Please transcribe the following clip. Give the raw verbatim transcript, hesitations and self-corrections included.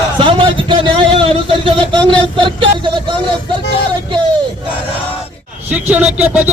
ಸಾಮಾಜಿಕ ನ್ಯಾಯ ಅನುಸರಿಸದ ಕಾಂಗ್ರೆಸ್ ಸರ್ಕಾರ ಕಾಂಗ್ರೆಸ್ ಸರ್ಕಾರಕ್ಕೆ ಶಿಕ್ಷಣಕ್ಕೆ ಬಜೆಟ್.